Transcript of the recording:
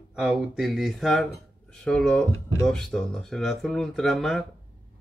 A utilizar solo dos tonos, el azul ultramar.